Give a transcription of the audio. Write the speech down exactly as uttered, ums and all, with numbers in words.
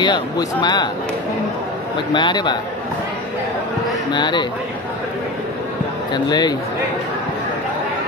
មួយស្មើមិនមកទេបាទមកទេចាន់លេង។